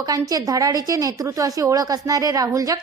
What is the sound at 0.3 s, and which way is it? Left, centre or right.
A woman's voice, right.